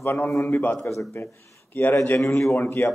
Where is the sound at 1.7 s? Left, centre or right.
Left.